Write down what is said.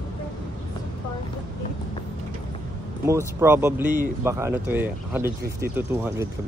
Most probably, baka ano to eh, 150 to 200 kami.